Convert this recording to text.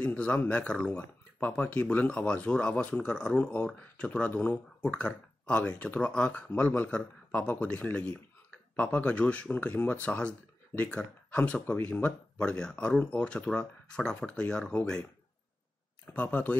इंतज़ाम मैं कर लूँगा। पापा की बुलंद आवाज़, जोर आवाज़ सुनकर अरुण और चतुरा दोनों उठकर आ गए। चतुरा आंख मल मल कर पापा को देखने लगी। पापा का जोश, उनका हिम्मत, साहस देखकर हम सबका भी हिम्मत बढ़ गया। अरुण और चतुरा फटाफट तैयार हो गए। पापा तो।